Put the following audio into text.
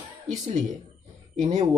इसलिए इन्हें।